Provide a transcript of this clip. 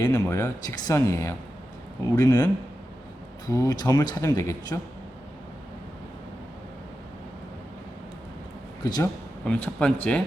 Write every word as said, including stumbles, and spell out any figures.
얘는 뭐예요? 직선이에요. 우리는 두 점을 찾으면 되겠죠? 그죠? 그러면 첫 번째.